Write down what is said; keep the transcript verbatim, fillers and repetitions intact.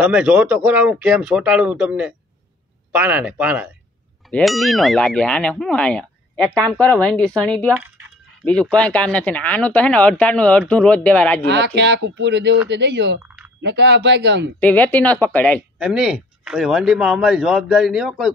તમે જો તો ખરા હું કેમ સોટાડું તમને પાણાને પાણાને. વેવલી નો લાગે આને. હું આયા એક કામ કરો, વંડી સણી દ્યો, બીજું કઈ કામ નથી ને. આનું તો હે ને અડધાનું અડધું રોજ દેવા રાજી નથી. આખે આખું પૂરું દેવું તો દેજો, નકર આ ભાઈ ગામ. તે વેતી નો પકડાય. એમ નહીં, પછી વંડીમાં અમારી જવાબદારી નહીં હો કોઈ.